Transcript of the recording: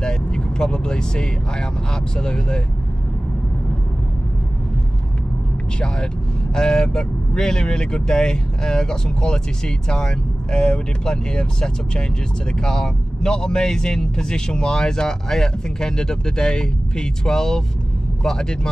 You can probably see I am absolutely shattered. But really, really good day. Got some quality seat time. We did plenty of setup changes to the car. Not amazing position wise. I think I ended up the day P12, but I did